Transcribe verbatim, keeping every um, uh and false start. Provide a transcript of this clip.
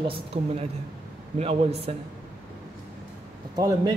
خلصتكم من عندها من أول السنة. الطالب ما.